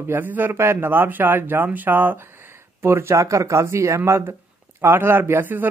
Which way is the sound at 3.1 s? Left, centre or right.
Right.